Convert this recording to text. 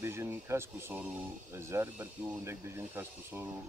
Bêjin kesk û sor û zer, belkî û hindek bêjin kesk û sor û.